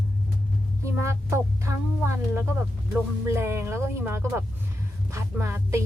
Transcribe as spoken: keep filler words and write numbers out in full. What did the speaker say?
หิมะตกทั้งวันแล้วก็แบบลมแรงแล้วก็หิมะก็แบบ พัดมาตี